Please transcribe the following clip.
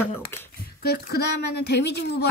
오케이. 그 다음에는 데미지 무버.